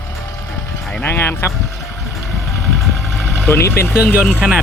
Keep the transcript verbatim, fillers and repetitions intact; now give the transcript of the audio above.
ถ่ายหน้างานครับ ตัวนี้เป็นเครื่องยนต์ขนาด